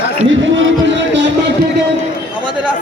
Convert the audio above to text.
মিঠামইন উপজেলা ক্লাব মাঠ থেকে। আমাদের।